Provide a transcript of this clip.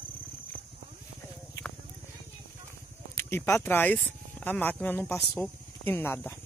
E para trás, a máquina não passou em nada.